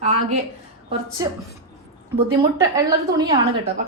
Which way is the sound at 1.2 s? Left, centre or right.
Centre.